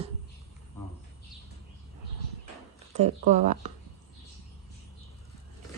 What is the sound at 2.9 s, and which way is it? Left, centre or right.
Speech, centre.